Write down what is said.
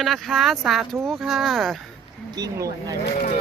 นะคะ สาธุค่ะ กิ้งลงไง